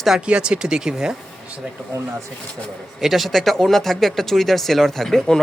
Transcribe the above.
তার কি আছে একটু দেখি ভাইয়া। এটার সাথে একটা ওড়না আছে, একটা সালোয়ার আছে। এটার সাথে একটা ওড়না থাকবে, একটা চুড়িদার সেলোয়ার থাকবে।